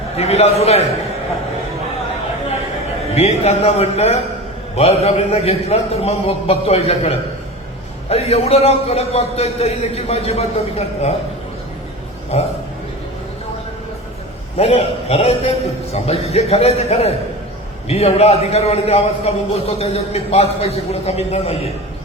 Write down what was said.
टीव्हीला अजून आहे. मी त्यांना म्हणलं, बळजबरीनं घेतलं तर मग बघतो याच्याकडे. अरे, एवढं राव कडक वागतोय तरी देखील माझी बदनामी करता, हा? हा? नाही नाही, खरं आहे ते संभाजी, जे खरं आहे ते खरं आहे. मी एवढा अधिकारवाणीने आवाज काढून बोलतो, त्याच्यात मी 5 पैसे कुणाचा मिळणार नाहीये.